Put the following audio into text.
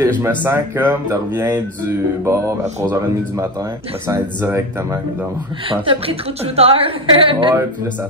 Je me sens comme tu reviens du bar à 3h30 du matin. Je me sens directement dans mon T'as pris trop de shooters. Ouais, puis là, ça.